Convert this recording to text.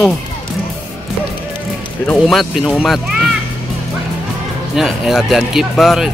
Pinuh umat, pinuh umat. Ya, latihan kiper.